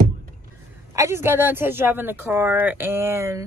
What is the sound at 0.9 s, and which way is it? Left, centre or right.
A woman's voice, centre.